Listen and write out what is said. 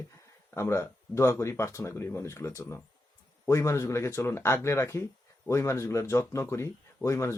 আমরা দোয়া করি, প্রার্থনা করি এই মানুষগুলোর জন্য। ওই মানুষগুলোকে চলুন আগলে রাখি, ওই মানুষগুলোর যত্ন করি, ওই মানুষ।